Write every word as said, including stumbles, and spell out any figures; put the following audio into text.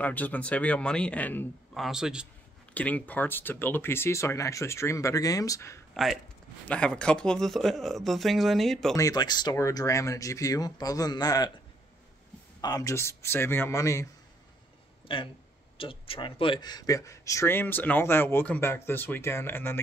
I've just been saving up money and honestly just getting parts to build a P C so I can actually stream better games. I, I have a couple of the th-, uh, the things I need, but I need like storage, RAM, and a G P U. But other than that, I'm just saving up money and just trying to play. But yeah, streams and all that will come back this weekend, and then the